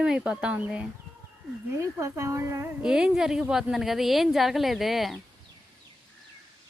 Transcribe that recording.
ఏమైపోతా ఉంది? జరిగిపోతా. ఏం జరిగిపోతుందని కదా, ఏం జరగలేదే.